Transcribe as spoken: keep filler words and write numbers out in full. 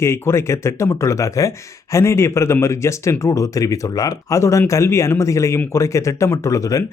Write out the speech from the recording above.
குறைக்க திட்டமிட்டுள்ளதாக கனேடிய பிரதமர் ஜஸ்டின் ட்ரூடோ தெரிவித்துள்ளார். அதுடன் கல்வி அனுமதிகளையும் குறைக்க திட்டமிட்டுள்ளதுடன்.